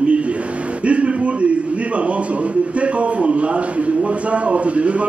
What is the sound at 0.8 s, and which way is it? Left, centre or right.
Speech, right.